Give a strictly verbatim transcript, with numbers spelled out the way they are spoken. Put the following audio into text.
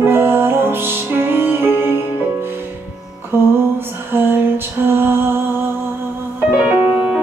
말없이 잊고 살자.